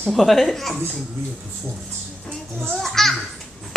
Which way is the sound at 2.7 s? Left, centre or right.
Centre.